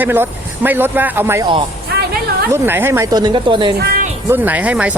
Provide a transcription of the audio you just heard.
ไม่ลด ไม่ลดว่าเอาไมค์ออก ใช่ไม่ลด รุ่นไหนให้ไมค์ตัวหนึ่งก็ตัวหนึ่ง ใช่ รุ่นไหนให้ไมค์